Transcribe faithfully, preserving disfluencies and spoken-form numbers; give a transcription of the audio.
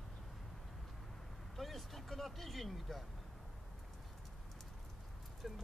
To jest tylko na tydzień mi dali. Ten.